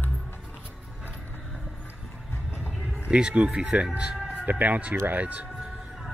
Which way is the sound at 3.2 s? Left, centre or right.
Centre.